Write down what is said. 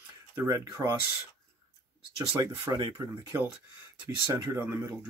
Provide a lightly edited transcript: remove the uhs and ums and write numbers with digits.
The red cross, just like the front apron of the kilt, to be centered on the middle.